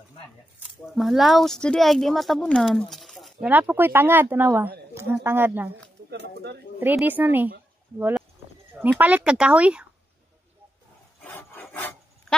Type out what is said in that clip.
Malaos jud ay di matabunan. Wala po ko'y tangad tanawa. Ang tangad na. 3 days na ni. Wala. Ni palit kag kahoy.